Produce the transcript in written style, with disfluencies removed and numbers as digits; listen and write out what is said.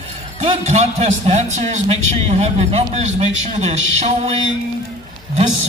Good contest dancers, make sure you have your numbers, make sure they're showing this.